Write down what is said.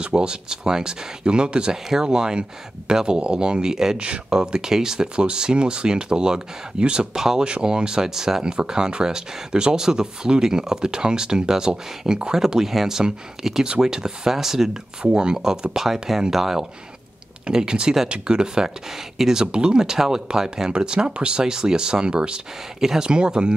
As well as its flanks. You'll note there's a hairline bevel along the edge of the case that flows seamlessly into the lug. Use of polish alongside satin for contrast. There's also the fluting of the tungsten bezel. Incredibly handsome. It gives way to the faceted form of the piepan dial. Now you can see that to good effect. It is a blue metallic piepan, but it's not precisely a sunburst. It has more of a